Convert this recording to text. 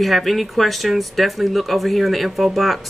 You have any questions, definitely look over here in the info box.